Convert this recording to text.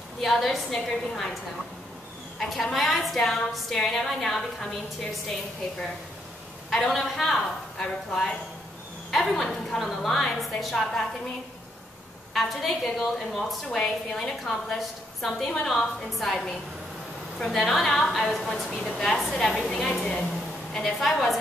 The others snickered behind him. I kept my eyes down, staring at my now becoming tear-stained paper. "I don't know how," I replied. "Everyone can cut on the lines," they shot back at me. After they giggled and waltzed away, feeling accomplished, something went off inside me. From then on out, I was going to be the best at everything I did, and if I wasn't,